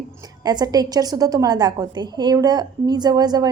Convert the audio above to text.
याचं टेक्चरसुद्धा तुम्हाला दाखवते. हे एवढं मी जवळजवळ.